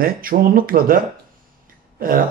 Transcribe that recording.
Çoğunlukla da